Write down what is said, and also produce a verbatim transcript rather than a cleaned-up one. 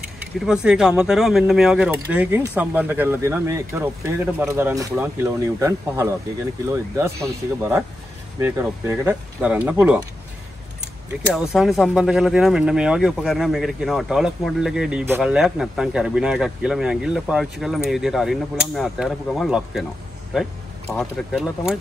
ඊට පස්සේ ඒක අමතරව මෙන්න මේ වගේ රොබ් දෙකකින් සම්බන්ධ කරලා තියෙනවා. මේ එක රොබ් එකකට බර දරන්න පුළුවන් කිලෝ නිව්ටන් පහළොවක්. ඒ කියන්නේ කිලෝ එක්දාස් පන්සීයක බරක් මේක රොබ් එකකට දරන්න පුළුවන්. ඒකේ අවසානයේ සම්බන්ධ කරලා තියෙනවා මෙන්න මේ වගේ උපකරණයක්. මේකට කියනවා ඔටෝලොක් මොඩල් එකේ ඩී බකල් එකක් නැත්නම් කැරබිනා එකක් කියලා. මේ ඇඟිල්ල පාවිච්චි කරලා මේ විදිහට අරින්න පුළුවන්. මේ අතෑරපු ගමන් ලොක් වෙනවා. රයිට්? පහතට කරලා තමයි.